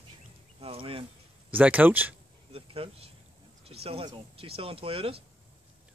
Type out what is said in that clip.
Oh man. Is that Coach? Is that Coach? She's selling Toyotas?